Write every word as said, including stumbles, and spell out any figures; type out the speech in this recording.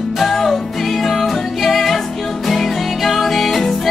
Both feet on the gas, completely gone insane.